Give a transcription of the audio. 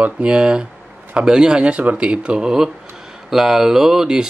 Kabelnya hanya seperti itu. Lalu di